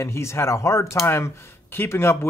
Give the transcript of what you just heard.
And he's had a hard time keeping up